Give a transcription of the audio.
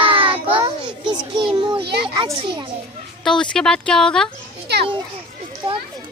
को किसकी मूर्ति अच्छी लगे। तो उसके बाद क्या होगा?